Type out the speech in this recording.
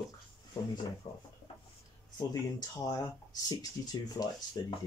From his aircraft for the entire 62 flights that he did.